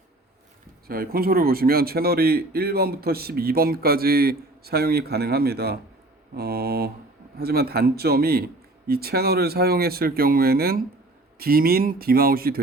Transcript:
자, 이 콘솔을 보시면 채널이 1번부터 12번까지 사용이 가능합니다. 하지만 단점이 이 채널을 사용했을 경우에는 dim in, dim out이.